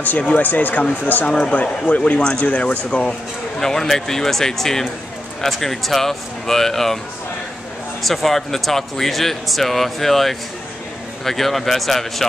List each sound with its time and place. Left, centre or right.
0.0 s speech: left
3.1 s speech: centre
8.0 s speech: centre